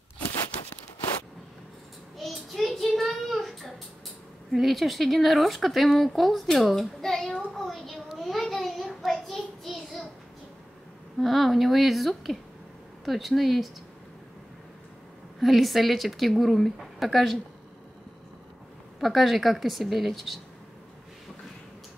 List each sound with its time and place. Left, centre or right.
2.1 s child singing: centre
4.5 s speech: centre
6.7 s a sound: centre
11.1 s speech: centre
15.4 s speech: centre
18.9 s speech: centre